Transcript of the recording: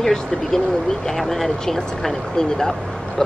Here's the beginning of the week. I haven't had a chance to kind of clean it up, but